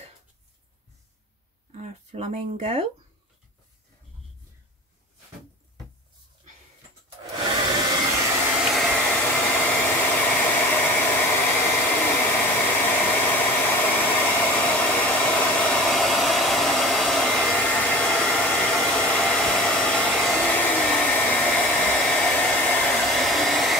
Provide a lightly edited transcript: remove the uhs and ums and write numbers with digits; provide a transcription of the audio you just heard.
Our flamingo.